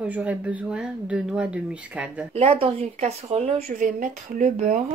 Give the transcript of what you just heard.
J'aurai besoin de noix de muscade. Là, dans une casserole, je vais mettre le beurre.